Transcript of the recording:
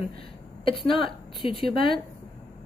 It's not too, too bent.